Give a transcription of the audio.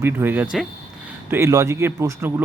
হয়ে গেছে। তো এই লজিকের প্রশ্নগুলো।